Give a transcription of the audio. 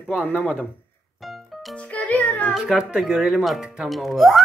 Bu anlamadım. Çıkarıyorum. Çıkart da görelim artık tam olarak.